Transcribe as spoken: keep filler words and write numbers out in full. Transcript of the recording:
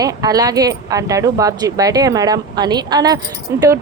అలాగే అంటాడు బాబ్జీ. బయటే మేడం అని అన అంటూ.